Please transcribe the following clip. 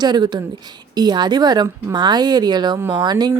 జరుగుతుంది. ఈ ఆదివారం మా ఏరియాలో మార్నింగ్.